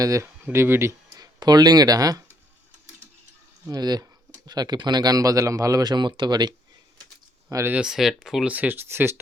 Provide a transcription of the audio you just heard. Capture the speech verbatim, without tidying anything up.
এই যে DVD folding এটা, হ্যাঁ। এই যে শাকিব খানের গান বাজালাম, ভালোবেসে মরতে পারি। আর এই যে set, full system.